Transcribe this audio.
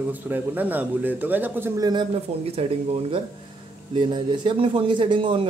Subscribe करना ना भूले। तो गाइस आपको सिंपल लेना है अपने फ़ोन की सेटिंग को ऑन कर लेना है। जैसे अपने फ़ोन की सेटिंग को ऑन।